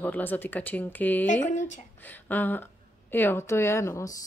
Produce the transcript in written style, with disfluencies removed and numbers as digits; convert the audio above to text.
Tohle za ty kačenky. To je koníček. A jo, to je, no.